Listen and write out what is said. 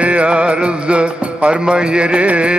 Yarıldı, harman yeri.